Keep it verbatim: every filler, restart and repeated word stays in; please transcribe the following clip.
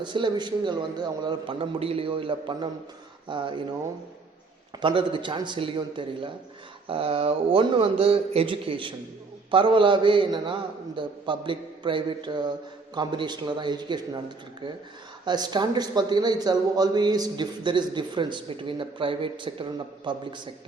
சில விஷயங்கள் வந்து அவங்களால பண்ண முடியலையோ இல்லை பண்ண you know பண்ணுறதுக்கு சான்ஸ் இல்லையோன்னு தெரியல. ஒன்று வந்து எஜுகேஷன். பரவலாகவே என்னென்னா இந்த பப்ளிக் ப்ரைவேட் காம்பினேஷனில் தான் எஜுகேஷன் நடந்துகிட்ருக்கு. ஸ்டாண்டர்ட்ஸ் பார்த்தீங்கன்னா it's always diff there is difference between a private sector and a public sector.